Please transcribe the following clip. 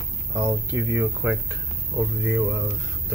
I'll give you a quick overview of the